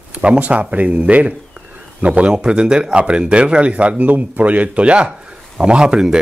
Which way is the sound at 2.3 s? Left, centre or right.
Centre.